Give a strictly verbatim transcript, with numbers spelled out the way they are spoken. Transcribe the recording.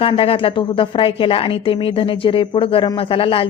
कांदा घातला, तो सुद्धा फ्राय केला आणि ते मी धने जिरे पूड, गरम मसाला, लाल.